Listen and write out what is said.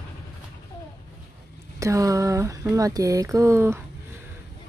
Cho nó mà chị cứ.